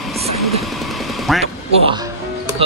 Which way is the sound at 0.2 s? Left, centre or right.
Centre.